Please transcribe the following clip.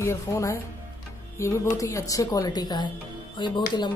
Earphone है, ये भी बहुत ही अच्छे क्वालिटी का है और ये बहुत ही लंबे।